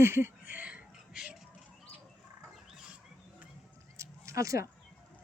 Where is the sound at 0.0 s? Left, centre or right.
Right; by 1.4 s centre.